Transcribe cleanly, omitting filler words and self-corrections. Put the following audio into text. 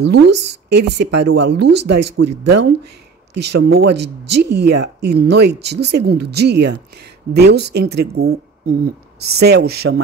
Luz, ele separou a luz da escuridão e chamou-a de dia e noite. No segundo dia, Deus entregou um céu chamado.